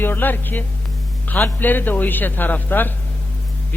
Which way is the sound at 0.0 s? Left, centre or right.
Left.